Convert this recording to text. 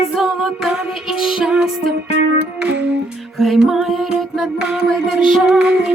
Золотаві і щастя, хай майорять над нами державні.